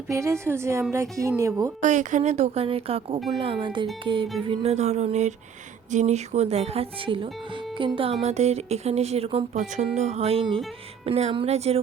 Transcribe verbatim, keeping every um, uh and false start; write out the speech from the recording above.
পেরেছো যে আমরা কি নেব। তো এখানে দোকানের কাকুগুলো আমাদেরকে বিভিন্ন ধরনের জিনিসগুলো দেখাচ্ছিল, কিন্তু আমাদের এখানে সেরকম পছন্দ হয়নি। মানে আমরা যেরকম।